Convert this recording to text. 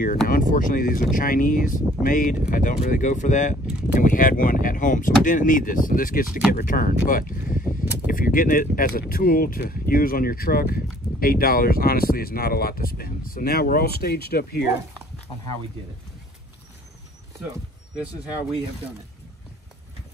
Now, unfortunately, these are Chinese made. I don't really go for that. And we had one at home, so we didn't need this. So this gets to get returned. But if you're getting it as a tool to use on your truck, $8 honestly is not a lot to spend. So now we're all staged up here on how we did it. So this is how we have done it.